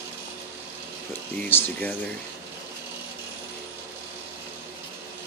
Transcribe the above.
Put these together.